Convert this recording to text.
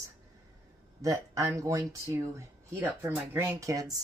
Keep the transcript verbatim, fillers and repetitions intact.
that I'm going to heat up for my grandkids.